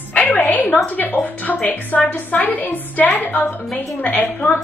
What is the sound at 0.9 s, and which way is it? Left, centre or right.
A woman's voice, left.